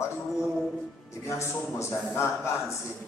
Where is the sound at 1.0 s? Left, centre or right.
Left.